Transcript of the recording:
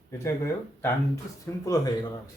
এটা turn simple হয়ে গেল।